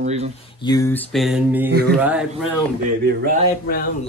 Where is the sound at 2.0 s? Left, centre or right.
Centre.